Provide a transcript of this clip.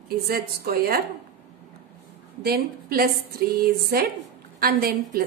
Z square, then plus 3z and then plus.